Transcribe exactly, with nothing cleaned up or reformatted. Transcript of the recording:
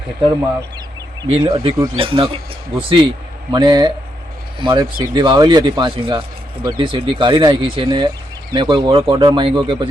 ખેતરમાં બિન અધિકૃત રીતના ઘૂસી મને મારે શેરડી વાવેલી હતી પાંચ વીઘા, એ બધી શેરડી કાઢી નાખી છે ને મેં કોઈ વર્ક ઓર્ડર માંગ્યો કે પછી.